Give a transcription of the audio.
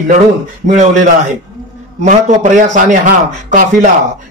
लढून मिळवलेला आहे. महत्व प्रयासाने हा काफिला.